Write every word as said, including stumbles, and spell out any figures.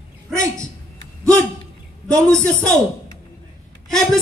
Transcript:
Great. Good. Don't lose your soul. Hebrews.